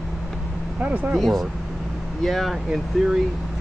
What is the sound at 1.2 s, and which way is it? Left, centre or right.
Speech, centre.